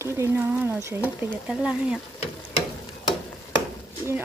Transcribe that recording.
Kib li no los tseem yog pem cov tab laj yom.